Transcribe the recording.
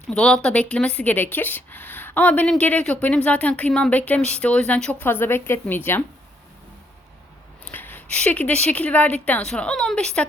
Dolapta beklemesi gerekir. Ama benim gerek yok. Benim zaten kıymam beklemişti. O yüzden çok fazla bekletmeyeceğim. Şu şekilde şekil verdikten sonra 10-15 dakika.